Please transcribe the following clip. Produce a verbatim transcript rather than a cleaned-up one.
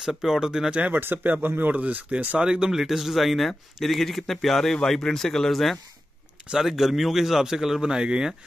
WhatsApp पे order देना चाहें, व्हाट्सएप पे आप हमें ऑर्डर दे सकते हैं। सारे एकदम लेटेस्ट डिजाइन है। ये देखिए जी कितने प्यारे वाइब्रेंट से कलर्स हैं, सारे गर्मियों के हिसाब से कलर बनाए गए हैं।